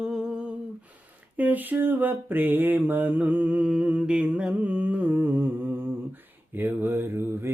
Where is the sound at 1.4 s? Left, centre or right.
Right; by 4.5 s centre.